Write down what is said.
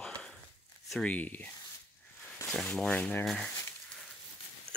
3. Is there any more in there?